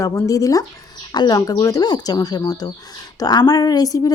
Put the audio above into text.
লবণ দিয়ে দিলাম আর লঙ্কা গুঁড়ো দেবো 1 চামচের মতো। তো আমার রেসিপিটা।